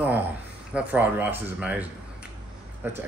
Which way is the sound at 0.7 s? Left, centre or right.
Centre.